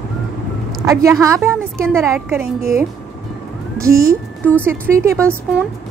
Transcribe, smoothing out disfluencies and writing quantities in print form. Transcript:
अब यहाँ पे हम इसके अंदर ऐड करेंगे घी 2 से 3 टेबलस्पून।